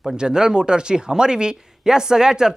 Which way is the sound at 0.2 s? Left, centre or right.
Centre.